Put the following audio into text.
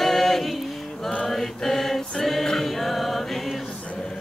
Lai tecēja virs.